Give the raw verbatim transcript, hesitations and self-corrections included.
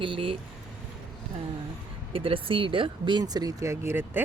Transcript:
ಇಲ್ಲಿ ಇದರ seed beans ರೀತಿಯಾಗಿ ಇರುತ್ತೆ.